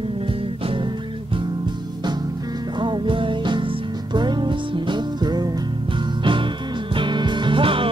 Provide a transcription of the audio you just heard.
Always brings me through.